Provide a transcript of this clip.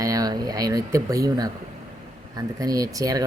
ఆయన వస్తే భయం నాకు, అందుకని చీర.